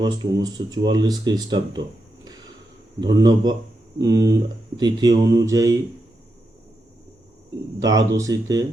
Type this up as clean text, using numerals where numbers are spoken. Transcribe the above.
August 1944 খ্রিস্টাব্দ। ধন্যবাদ। তিথি অনুযায়ী দ্বাদশীতে।